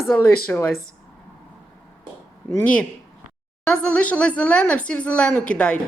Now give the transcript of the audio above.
Залишилась. Ні. Вона залишилась зелена, всі в зелену кидають.